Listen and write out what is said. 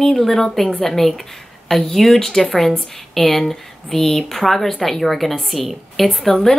Little things that make a huge difference in the progress that you're gonna see. It's the little